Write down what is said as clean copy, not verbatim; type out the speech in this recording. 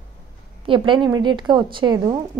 ఎప్పుడైనా ఇమీడియట్గా వచ్చేది.